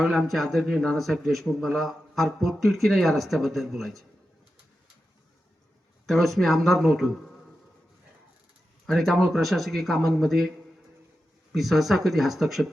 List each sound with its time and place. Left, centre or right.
0.0 s a man's voice: centre
6.1 s a man's voice: centre
8.9 s a man's voice: centre
11.5 s a man's voice: centre